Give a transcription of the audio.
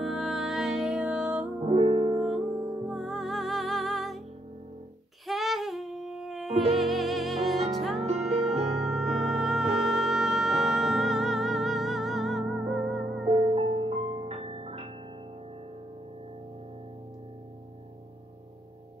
Oh, why can't I?